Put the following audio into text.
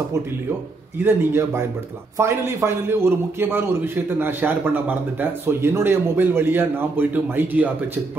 Support இல்லையோ இதை நீங்க பயன்படுத்தலாம். ஃபைனலி ஒரு முக்கியமான ஒரு விஷயத்தை நான் ஷேர் பண்ண மறந்துட்டேன். ஸோ என்னுடைய மொபைல் வழியா நான் போயிட்டு மைஜியோ ஆப்பை செக்